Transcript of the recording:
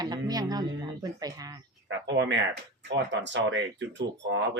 หลักเมี่ยงเฮานี่ล่ะเพิ่นไปหา ครับเพราะว่าแม่เพราะว่าตอนเช้าได้จุดธูปขอ